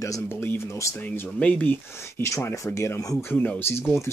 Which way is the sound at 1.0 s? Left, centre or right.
Left.